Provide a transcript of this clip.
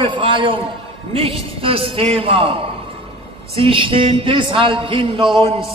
Befreiung nicht das Thema. Sie stehen deshalb hinter uns.